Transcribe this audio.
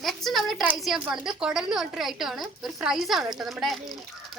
Next നമ്മൾ try ചെയ്യാൻ പോണത് കുടൽ എന്ന് പറഞ്ഞിട്ടൊരു ഐറ്റം ആണ്. ഒരു ഫ്രൈസ് ആണ് കേട്ടോ. നമ്മുടെ.